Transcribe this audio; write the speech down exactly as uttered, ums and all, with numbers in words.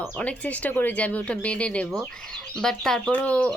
অনেক চেষ্টা করি যে আমি ওটা মেনে নেব, বাট তারপরও।